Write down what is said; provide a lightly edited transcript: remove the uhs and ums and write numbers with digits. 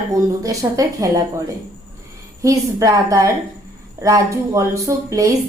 বন্ধুদের সাথে খেলা করে। His brother Raju also plays.